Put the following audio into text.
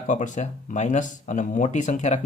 રાખવા પડશે માઇનસ, અને મોટી સંખ્યા રાખવી.